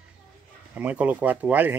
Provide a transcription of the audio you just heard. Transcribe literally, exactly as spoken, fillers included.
A mãe colocou a toalha, gente.